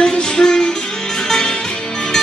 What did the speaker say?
The street.